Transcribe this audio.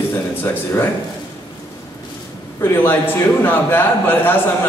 Thin and sexy, right? Pretty light too, not bad, but as I'm